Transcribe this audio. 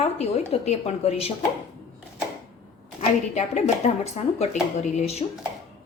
આવતી હોય તો તે પણ કરી શકો. આવી રીતે આપણે બધા મરચાંનું કટિંગ કરી લઈશું.